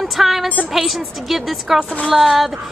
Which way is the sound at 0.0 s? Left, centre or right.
Centre.